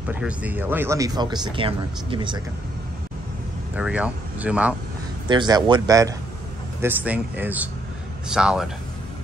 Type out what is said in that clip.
But here's the, let me focus the camera. Give me a second. There we go. Zoom out. There's that wood bed. This thing is solid.